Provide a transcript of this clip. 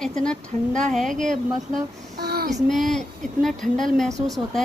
इतना ठंडा है कि मतलब इसमें इतना ठंडा महसूस होता है।